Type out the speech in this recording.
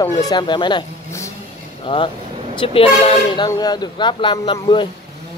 Mọi người xem vé máy này. Đó. Chiếc tiên lam thì đang được ráp lam 50.